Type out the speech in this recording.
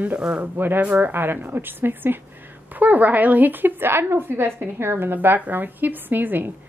Or whatever. I don't know. It just makes me, poor Riley. He keeps, I don't know if you guys can hear him in the background. He keeps sneezing.